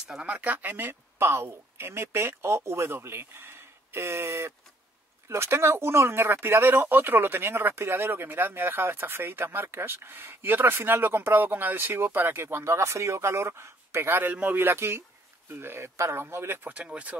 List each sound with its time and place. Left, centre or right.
0.1 s speech: centre; by 16.7 s right
16.7 s speech: centre